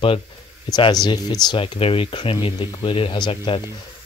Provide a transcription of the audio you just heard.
But it's as if it's like very creamy liquid. It has like that.